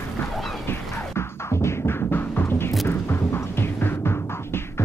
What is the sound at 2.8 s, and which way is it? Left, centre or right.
Throbbing, left.